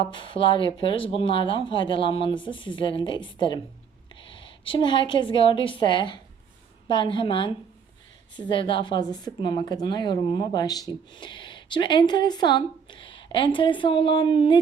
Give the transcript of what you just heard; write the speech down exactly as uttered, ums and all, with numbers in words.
Cevaplar yapıyoruz. Bunlardan faydalanmanızı sizlerin de isterim. Şimdi herkes gördüyse ben hemen sizleri daha fazla sıkmamak adına yorumuma başlayayım. Şimdi enteresan, enteresan olan ne?